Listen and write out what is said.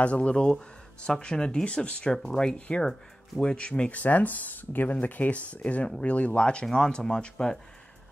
Has a little suction adhesive strip right here, which makes sense given the case isn't really latching on to much, but